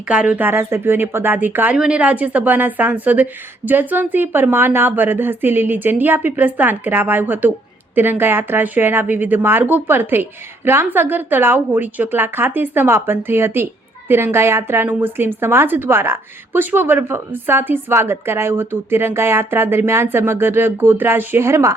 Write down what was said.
અધિકારીઓ, ધારાસભ્યો અને પદાધિકારીઓ અને રાજ્યસભાના સાંસદ જસવંતસિંહ પરમારના વરદ હસ્તે લીલી ઝંડી આપી પ્રસ્થાન કરાવાયું હતું. તિરંગા યાત્રા શહેરના વિવિધ માર્ગો પર થઈ રામસાગર તળાવ, હોળી ચકલા ખાતે સમાપન થઈ હતી. તિરંગા યાત્રાનું મુસ્લિમ સમાજ દ્વારા પુષ્પવર્ષાથી સ્વાગત કરાયું હતું. તિરંગા યાત્રા દરમિયાન સમગ્ર ગોધરા શહેરમાં.